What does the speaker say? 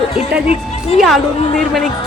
এটা যে কি আনন্দের, মানে।